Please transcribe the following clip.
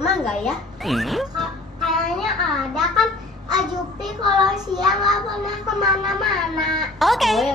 Nggak ya? Kayaknya ada kan Ajupi kalau siang nggak pernah kemana-mana. Oke. Oh ya.